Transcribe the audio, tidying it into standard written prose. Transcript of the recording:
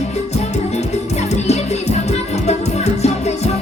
ชอบไหม3 4 24 35 ถูกลงทุกอย่างชอบไหมชอบ